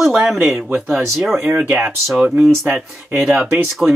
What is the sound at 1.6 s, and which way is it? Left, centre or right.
Speech, centre.